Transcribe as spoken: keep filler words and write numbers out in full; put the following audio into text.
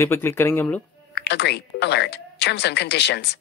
पे क्लिक करेंगे हम लोग। Agree. Alert. Terms and conditions.